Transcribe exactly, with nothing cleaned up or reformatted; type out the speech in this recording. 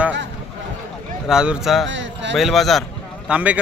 राजूरचा बैल बाजार तांबेकर.